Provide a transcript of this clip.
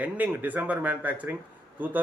Ending December manufacturing.